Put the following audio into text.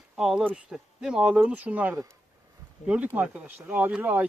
A'lar üstte. Değil mi? A'larımız şunlardı. Gördük mü arkadaşlar? A1 ve A2.